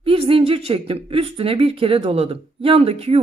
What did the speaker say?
Bir zincir çektim, üstüne bir kere doladım. Yandaki